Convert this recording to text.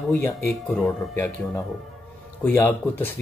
हो या 1 करोड़ रुपया क्यों ना हो। कोई आपको तस्वीर।